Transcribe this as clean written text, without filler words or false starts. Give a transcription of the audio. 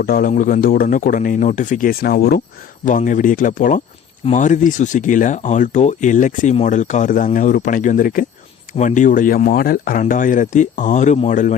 போட்டாலும் உங்களுக்கு வந்து உடனுக்குடனே நோட்டிஃபிகேஷனாக வரும். வாங்க வீடியோக்குள்ள போகலாம். Maruti சுசுக்கியில் Alto LXi model car தாங்க விற்பனைக்கு வந்திருக்கு. வண்டியுடைய மாடல் 2006 மாடல்.